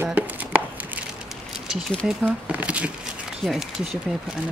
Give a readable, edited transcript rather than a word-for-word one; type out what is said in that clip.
Tissue paper. Here is tissue paper and